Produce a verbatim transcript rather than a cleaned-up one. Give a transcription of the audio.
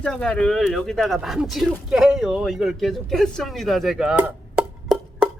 자갈을 여기다가 망치로 깨요. 이걸 계속 깼습니다, 제가.